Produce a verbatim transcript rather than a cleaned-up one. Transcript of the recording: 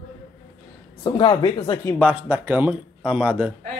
São gavetas aqui embaixo da cama, amada. É.